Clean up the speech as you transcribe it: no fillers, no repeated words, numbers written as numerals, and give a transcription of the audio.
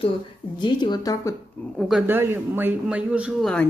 Что дети вот так вот угадали мое желание.